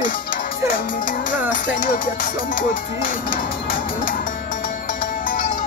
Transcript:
Tell me the last time you get some body.